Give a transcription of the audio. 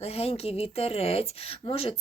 Легенький вітерець, може.